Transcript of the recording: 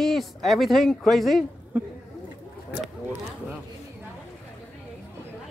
Everything crazy.